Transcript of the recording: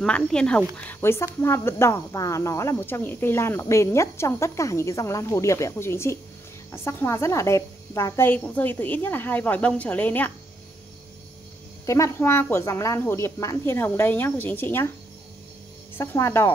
Mãn Thiên Hồng với sắc hoa đỏ và nó là một trong những cây lan mà bền nhất trong tất cả những cái dòng lan hồ điệp đấy ạ cô chú anh chị. Sắc hoa rất là đẹp và cây cũng rơi từ ít nhất là hai vòi bông trở lên đấy ạ. Cái mặt hoa của dòng lan hồ điệp Mãn Thiên Hồng đây nhá cô chú anh chị nhá. Sắc hoa đỏ.